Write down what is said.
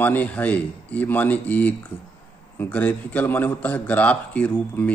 माने है, ए माने एक, ग्राफिकल माने होता है ग्राफ के रूप में।